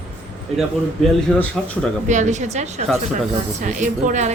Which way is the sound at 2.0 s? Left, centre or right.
Right.